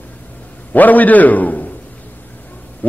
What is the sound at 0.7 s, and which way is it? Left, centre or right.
Speech, left.